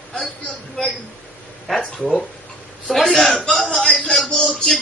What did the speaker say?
I feel great. That's cool. So what are you I just had a bowl of chicken.